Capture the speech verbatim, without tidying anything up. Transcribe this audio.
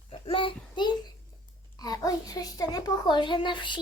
М, Д, Е. Ой, щось це не похоже на всі.